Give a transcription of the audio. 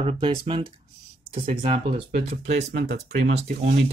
Replacement. This example is with replacement. That's pretty much the only